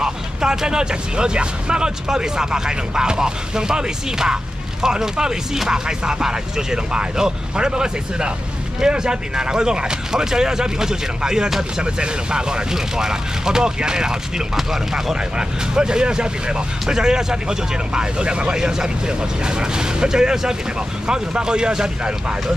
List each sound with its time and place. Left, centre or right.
0.0 s speech: centre
14.6 s speech: centre
15.1 s speech: centre